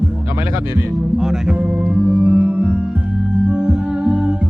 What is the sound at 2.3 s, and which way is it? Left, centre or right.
Music, right.